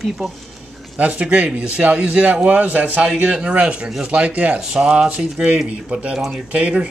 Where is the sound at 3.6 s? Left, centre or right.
Right.